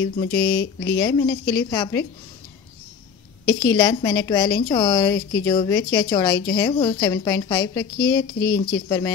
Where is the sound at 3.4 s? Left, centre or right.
Centre.